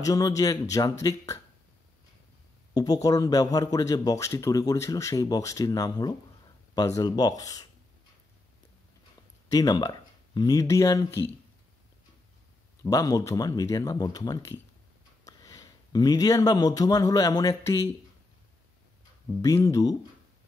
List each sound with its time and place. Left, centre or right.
0.0 s speech: centre
2.7 s speech: centre
9.5 s speech: centre
12.8 s speech: centre
19.4 s speech: centre